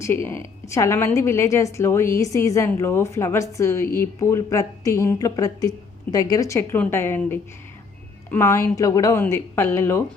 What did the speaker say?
చాలామంది విలేజెస్లో ఈ సీజన్లో ఫ్లవర్స్, ఈ పూలు ప్రతి ఇంట్లో ప్రతి దగ్గర చెట్లు ఉంటాయండి. మా ఇంట్లో కూడా ఉంది పల్లెలో.